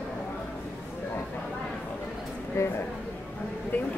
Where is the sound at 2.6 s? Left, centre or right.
Left.